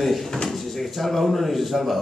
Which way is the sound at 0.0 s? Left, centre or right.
Centre.